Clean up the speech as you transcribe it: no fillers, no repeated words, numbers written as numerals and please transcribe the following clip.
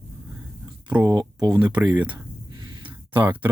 Про повний привід. Так,